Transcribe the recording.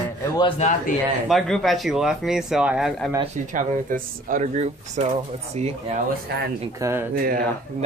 It was not the end. My group actually left me, so I'm actually traveling with this other group. So let's see. Yeah, what's happening? Cause Yeah.